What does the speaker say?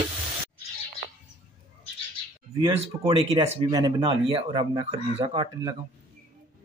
Viewers, पकौड़े की recipe मैंने बना ली है और अब मैं खरबूजा काटने लगा हूँ।